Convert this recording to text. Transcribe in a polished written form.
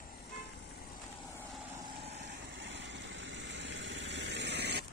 (no speech)